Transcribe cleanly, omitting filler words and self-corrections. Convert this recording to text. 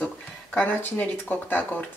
Կանաչիներից կօգտագործեմ։